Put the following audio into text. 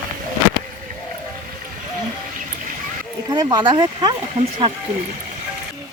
এখানে বাঁধা হয়ে থাক, এখন শাক তুলবি।